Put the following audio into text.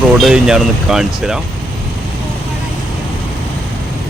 Road ഞാനൊന്ന് കാണിച്ചു തരാം.